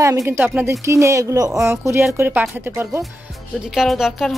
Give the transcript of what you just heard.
আমি কিন্তু আপনাদের কিনে এগুলো কুরিয়ার করে পাঠাতে পারবো। যদি কারো দরকার।